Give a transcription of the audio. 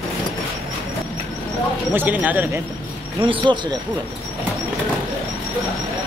مشکلی نداره، نونی سرخ شده، خوبه.